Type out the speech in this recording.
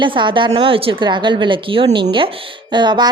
இல்லை சாதாரணமாக வச்சுருக்கிற அகல் விளக்கையோ நீங்கள்